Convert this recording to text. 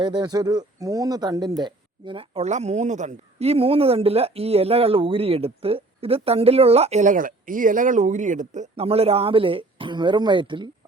ഏകദേശം ഒരു 3 തണ്ടിന്റെ ഇങ്ങനെ ഉള്ള 3 തണ്ട്. ഈ 3 തണ്ടിൽ ഈ ഇലകൾ ഊരിയെടുത്ത്, ഇത് തണ്ടിലുള്ള ഇലകൾ, ഈ ഇലകൾ ഊരിയെടുത്ത് നമ്മൾ രാവിലെ വെറും വയറ്റിൽ